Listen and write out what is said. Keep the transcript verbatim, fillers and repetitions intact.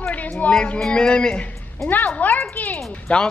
Over this Next one minute. It's not working. Y'all.